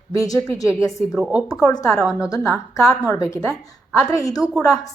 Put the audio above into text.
BJP JDS ಇಬ್ರು ಒಪ್ಪಿಕೊಳ್ತಾರೋ ಅನ್ನೋದನ್ನ ಕಾದ್ ನೋಡಬೇಕಿದೆ. ಆದರೆ ಇದು ಕೂಡ.